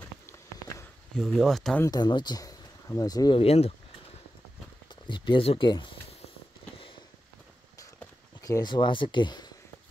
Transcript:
Llovió bastante anoche, amaneció lloviendo. Y pienso que eso hace que